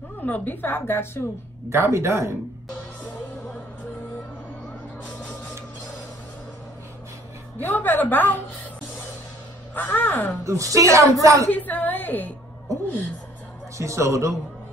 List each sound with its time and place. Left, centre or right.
0.2 s a woman's voice: left
1.7 s speech: right
7.6 s a woman's voice: left
9.8 s a woman's voice: left
10.4 s a woman's voice: right
11.5 s a woman's voice: left
13.7 s a woman's voice: right